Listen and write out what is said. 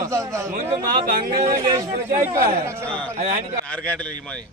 ముందు మా బంగారం చేసిపోతే అయిపోయా. అది 6 గంటలు ఇమ్మని.